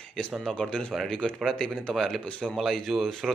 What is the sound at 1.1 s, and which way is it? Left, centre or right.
Speech, left.